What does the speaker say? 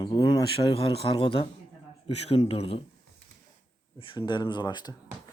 Bu ürün aşağı yukarı kargoda 3 gün durdu. 3 günde elimize ulaştı.